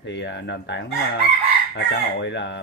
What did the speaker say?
Thì nền tảng xã hội là.